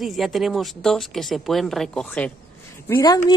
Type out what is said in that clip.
Ya tenemos dos que se pueden recoger. Mirad, mirad.